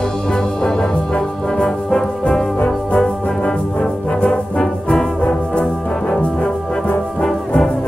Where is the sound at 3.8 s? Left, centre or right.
Left.